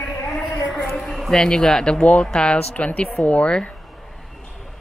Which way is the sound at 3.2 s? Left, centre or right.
Left.